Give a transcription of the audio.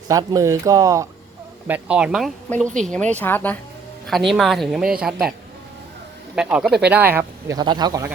สตาร์ทมือก็ แบตอ่อนมั้งไม่รู้สิยังไม่ได้ชาร์จนะคันนี้มาถึงยังไม่ได้ชาร์จแบต แบตอ่อนก็เป็นไปได้ครับเดี๋ยวสตาร์ทเท้าก่อนแล้วกัน